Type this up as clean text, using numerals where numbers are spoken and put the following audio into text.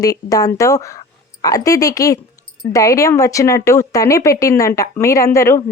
దాంతో అతిథికి ధైర్యం వచ్చినట్టు తనే పెట్టిందంట, మీరందరూ.